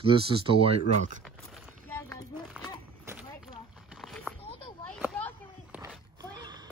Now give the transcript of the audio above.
This is the white rock. Yeah, guys, we're at White Rock. We stole the white rock and we put it.